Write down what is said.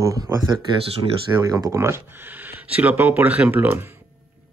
Hacer que ese sonido se oiga un poco más. Si lo apago, por ejemplo,